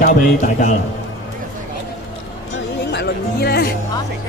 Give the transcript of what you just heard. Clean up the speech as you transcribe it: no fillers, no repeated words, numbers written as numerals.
交俾大家啦。要影埋輪椅咧。